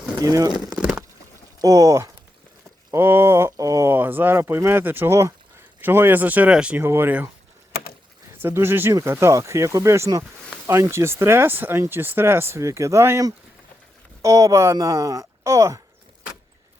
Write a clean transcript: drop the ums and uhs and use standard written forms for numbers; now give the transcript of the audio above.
І не. О! О, о, зараз поймете, чого я за черешні говорив. Це дуже жінка. Так, як обично, антистрес, антистрес викидаємо. Обана! О!